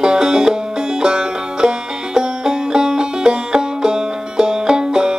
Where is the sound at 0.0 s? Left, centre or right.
Centre.